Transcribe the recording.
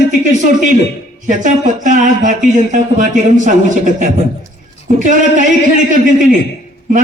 Ticket सोडतील ह्याचा पत्ता आज भारतीय जनता पार्टीकडून सांगू शकत नाही आपण. कुठल्या वेळेला काही खेळी करतील त्यांनी.